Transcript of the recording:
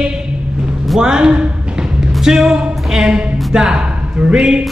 1, 2, and 3.